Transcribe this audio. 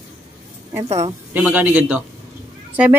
Ito. Hindi, magkano yung ganito? 7.